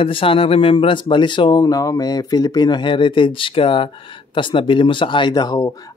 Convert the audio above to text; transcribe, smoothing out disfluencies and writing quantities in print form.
Sanang remembrance, balisong, no? May Filipino heritage ka, tas nabili mo sa Idaho.